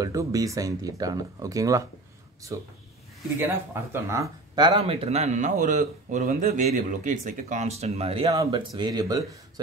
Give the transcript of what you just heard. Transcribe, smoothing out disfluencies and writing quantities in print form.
To be sign தீட்டான்னு, ஓகேங்களா? So இதுக்கு என்ன அர்த்தம்னா, பேராமீட்டர்னா என்னென்னா ஒரு வந்து variable, okay? It's like constant மாதிரி, ஆனால் but variable. So.